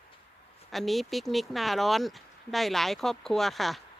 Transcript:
อันนี้ปิกนิกหน้าร้อนได้หลายครอบครัวค่ะ